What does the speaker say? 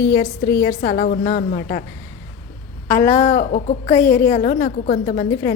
Years 3 years అలా ఉన్నాం అనమాట. అలా ఒక్కొక్క ఏరియాలో నాకు కొంతమంది ఫ్రెండ్స్.